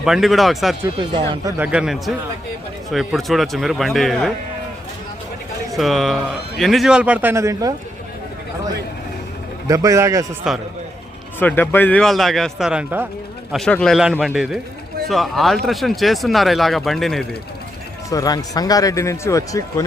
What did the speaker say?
బండి కూడా ఒకసారి చూపిద్దామంటే దగ్గర నుంచి. సో ఇప్పుడు చూడొచ్చు మీరు బండి ఇది. సో ఎన్ని జీవాలు పడతాయి దీంట్లో? 70 దాకా వేసేస్తారు. సో 70 జీవాలు దాకా వేస్తారంట. అశోక్ లేలాండ్ బండి ఇది. సో ఆల్ట్రేషన్ చేస్తున్నారు ఇలాగ బండిని ఇది. సో సంగారెడ్డి నుంచి వచ్చి కొని.